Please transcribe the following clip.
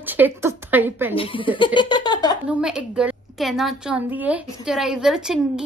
छेद तो था ही पहले से। मैं एक गल कहना चाहती है, मॉइस्चराइजर चंगी।